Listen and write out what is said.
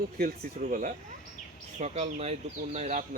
খেলছি ছোটবেলা, সকাল নাই দুপুর নাই রাত নাই।